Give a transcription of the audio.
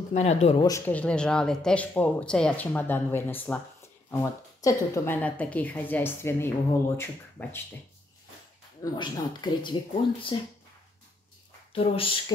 У мене дорожки ж лежали, теж це я чемодан винесла. От. Це тут у мене такий хазяйственний уголочок, бачите. Можна відкрити віконце трошки.